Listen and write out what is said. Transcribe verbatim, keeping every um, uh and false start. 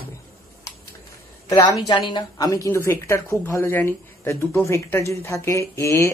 তাহলে আমি জানি না, আমি কিন্তু ভেক্টর খুব ভালো জানি। তাই দুটো ভেক্টর যদি থাকে এ।